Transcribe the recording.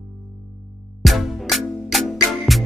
(no speech)